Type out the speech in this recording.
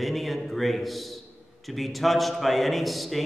Prevenient grace to be touched by any stain.